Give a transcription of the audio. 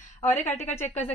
और एक article check कर।